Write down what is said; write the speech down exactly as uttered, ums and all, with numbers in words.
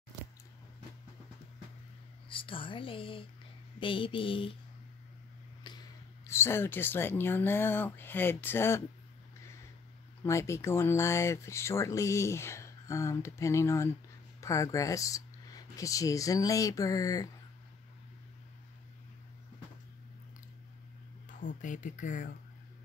Starlet, baby. So just letting y'all know, heads up, might be going live shortly, um, depending on progress, 'cause she's in labor. Poor baby girl.